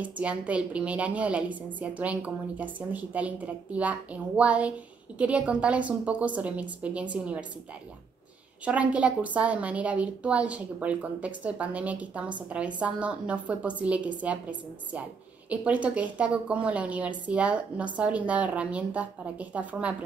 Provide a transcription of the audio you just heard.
Estudiante del primer año de la licenciatura en Comunicación Digital Interactiva en UADE y quería contarles un poco sobre mi experiencia universitaria. Yo arranqué la cursada de manera virtual, ya que por el contexto de pandemia que estamos atravesando no fue posible que sea presencial. Es por esto que destaco cómo la universidad nos ha brindado herramientas para que esta forma de